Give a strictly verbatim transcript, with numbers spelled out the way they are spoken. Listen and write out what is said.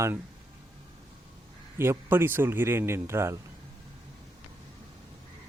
நான் எப்படி சொல்கிறேன் என்றால்.